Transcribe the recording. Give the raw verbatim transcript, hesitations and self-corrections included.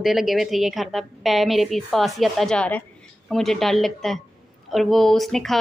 लगे हुए थे, ये घर था, मैं मेरे पीस पास ही आता जा रहा है और मुझे डर लगता है। और वो उसने खा।